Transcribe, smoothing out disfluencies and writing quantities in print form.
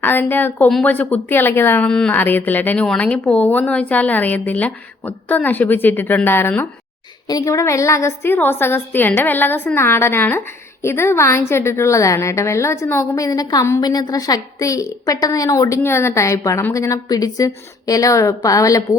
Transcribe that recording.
അതിന്റെ കൊമ്പ് വെച്ച് കുത്തി ഇളക്കിയതാണെന്ന് അറിയത്തില്ല കേട്ടോ. ഇനി ഉണങ്ങി പോകുമെന്ന് വെച്ചാലും അറിയത്തില്ല. മൊത്തം നശിപ്പിച്ചിട്ടിട്ടുണ്ടായിരുന്നു. എനിക്കിവിടെ വെള്ള അഗസ്തി, റോസ് അഗസ്തി ഉണ്ട്. വെള്ള അഗസ്തി നാടനാണ്, ഇത് വാങ്ങിച്ചിട്ടിട്ടുള്ളതാണ് കേട്ടോ. വെള്ളം വെച്ച് നോക്കുമ്പോൾ ഇതിന്റെ കമ്പിന് അത്ര ശക്തി പെട്ടെന്ന് ഇങ്ങനെ ഒടിഞ്ഞു വരുന്ന ടൈപ്പാണ്. നമുക്കിങ്ങനെ പിടിച്ച് ഇല വല്ല പൂ.